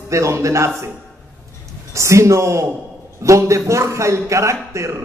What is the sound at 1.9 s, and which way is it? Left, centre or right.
A man's voice, right.